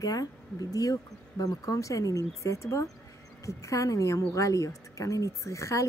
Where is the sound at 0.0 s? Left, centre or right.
Left.